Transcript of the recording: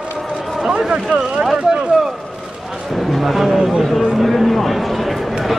آقای دکتر، آقای دکتر.